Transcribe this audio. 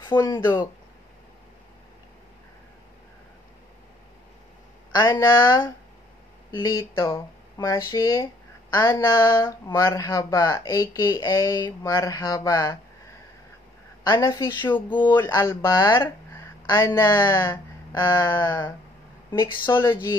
فندق. أنا ليتو، ماشي؟ أنا مرحبا، AKA مرحبا. أنا في شغل البار، أنا mixology.